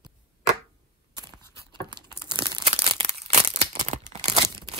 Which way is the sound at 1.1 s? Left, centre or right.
Centre.